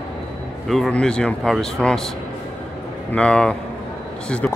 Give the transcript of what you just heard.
Louvre Museum, Paris, France. Now, this is the